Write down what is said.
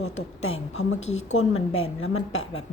ตัวตกแต่งเพราะเมื่อกี้ก้นมันแบนแล้วมันแปะแบบ